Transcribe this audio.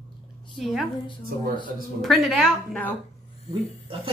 Yeah. Somewhere. I just want Print it out? No. I